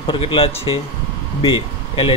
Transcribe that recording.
કેટલા છે? બે. એલ.